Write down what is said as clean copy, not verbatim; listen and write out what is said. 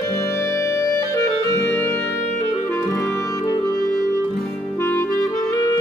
(no speech)